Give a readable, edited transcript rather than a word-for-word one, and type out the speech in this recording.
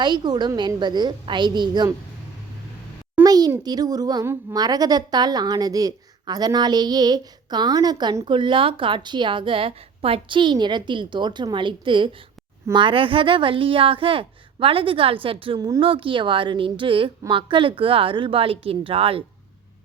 கைகூடும் என்பது ஐதீகம். அம்மையின் திருவுருவம் மரகதத்தால் ஆனது. அதனாலேயே காண கண்கொள்ளா காட்சியாக பச்சை நிறத்தில் தோற்றம் அளித்து மரகதவல்லியாக வலதுகால் சற்று முன்னோக்கியவாறு நின்று மக்களுக்கு அருள்பாலிக்கின்றாள்.